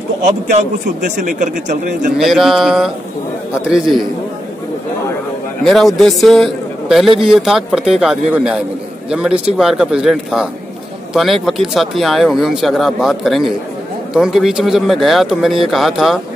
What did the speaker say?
तो अब क्या कुछ उद्देश्य लेकर के चल रहे हैं जनता के बीच में? अत्री जी, मेरा उद्देश्य पहले भी ये था कि प्रत्येक आदमी को न्याय मिले। जब मैं डिस्ट्रिक्ट बार का प्रेसिडेंट था तो अनेक वकील साथी आए होंगे, उनसे अगर आप बात करेंगे तो उनके बीच में जब मैं गया तो मैंने ये कहा था।